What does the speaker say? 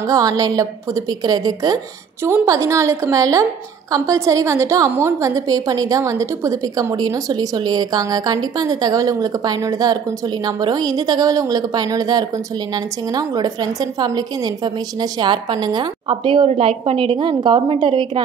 ஆன்லைனில் புதுப்பிக்கிறதுக்கு ஜூன் 14க்கு மேலே கம்பல்சரி வந்துட்டு அமௌண்ட் வந்து பே பண்ணி தான் வந்துட்டு புதுப்பிக்க முடியும்னு சொல்லியிருக்காங்க. கண்டிப்பாக இந்த தகவல் உங்களுக்கு பயனுள்ளதாக இருக்கும்னு சொல்லி நம்புகிறோம். இந்த தகவல் உங்களுக்கு பயனுள்ளதாக இருக்கும்னு சொல்லி நினச்சிங்கன்னா உங்களோட ஃப்ரெண்ட்ஸ் அண்ட் ஃபேமிலிக்கு இந்த இன்ஃபர்மேஷனை ஷேர் பண்ணுங்கள். அப்படியே ஒரு லைக் பண்ணிவிடுங்க. அண்ட் கவர்மெண்ட் அறிவிக்கிற